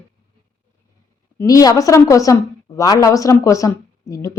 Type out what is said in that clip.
నీ అవసరం కోసం, వాళ్ళ అవసరం కోసం నిన్ను.